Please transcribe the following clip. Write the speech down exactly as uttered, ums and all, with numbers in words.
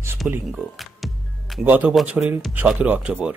স্ফুলিঙ্গ। গত বছরের সতেরো অক্টোবর।